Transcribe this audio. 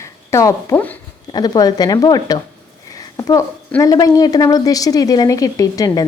ടോപ്പും അതുപോലെ തന്നെ ബോട്ടും. അപ്പോൾ നല്ല ഭംഗിയായിട്ട് നമ്മൾ ഉദ്ദേശിച്ച രീതിയിൽ തന്നെ കിട്ടിയിട്ടുണ്ട്.